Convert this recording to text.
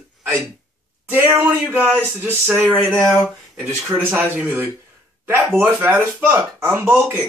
I dare one of you guys to just say right now and just criticize me and be like, that boy fat as fuck, I'm bulking.